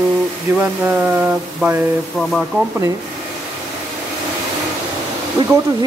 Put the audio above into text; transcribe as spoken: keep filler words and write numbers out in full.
Given uh, by from a company. We go to here.